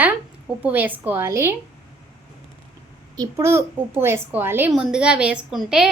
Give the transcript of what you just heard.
ఉప్పు వేసుకోవాలి. ఇప్పుడు ఉప్పు వేసుకోవాలి. ముందుగా వేసుకుంటే.